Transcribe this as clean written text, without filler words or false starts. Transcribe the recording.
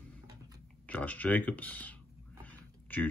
Josh Jacobs.